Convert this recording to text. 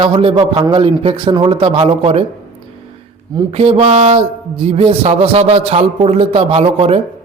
হলে বা fungal infection হলে তা ভালো করে। মুখে বা জিভে সাদা সাদা ছাল পড়লে তা ভালো করে।